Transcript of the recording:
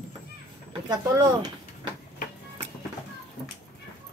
Ikatulo.